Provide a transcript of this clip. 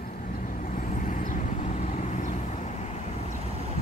(no speech)